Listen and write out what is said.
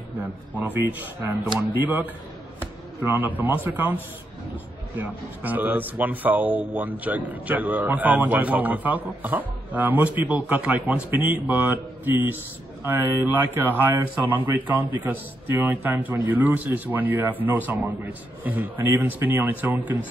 Then one of each, and the one debug to round up the monster counts. Just, yeah. So that's one foul, one Jaguar, yeah, one foul, one Jaguar, one Falco. Most people cut like one Spinny, but these I like a higher Salamangreat count because the only times when you lose is when you have no Salamangreats. And even Spinny on its own can